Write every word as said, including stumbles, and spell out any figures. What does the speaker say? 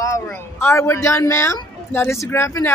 All right, we're done, ma'am. Now this is the grand finale.